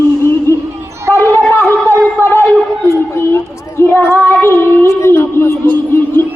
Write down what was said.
जी जी. करील काही कल्पना युक्तीची जिरहादी जी जी जी जी जी.